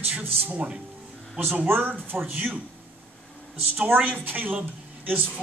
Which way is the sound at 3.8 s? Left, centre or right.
Right.